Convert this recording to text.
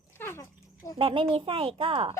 แบบไม่มีไส้ก็